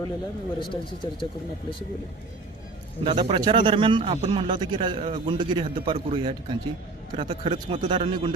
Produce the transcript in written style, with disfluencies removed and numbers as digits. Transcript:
मी वरिष्ठांशी चर्चा करून आपल्याशी बोलेन. दादा, प्रचारादरम्यान आपण म्हणलं होतं की गुंडगिरी हद्दपार करू या ठिकाणची, तर आता खरंच मतदारांनी गुंड.